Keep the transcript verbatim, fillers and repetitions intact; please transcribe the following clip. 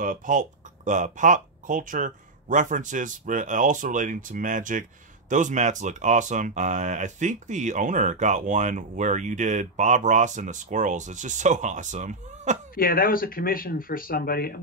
Uh, pulp, uh, pop culture references re- also relating to magic. Those mats look awesome. Uh, I think the owner got one where you did Bob Ross and the Squirrels. It's just so awesome. Yeah, that was a commission for somebody.